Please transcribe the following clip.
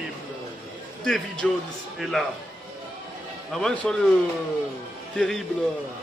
Davy Jones est là. À moins que ce soit le terrible.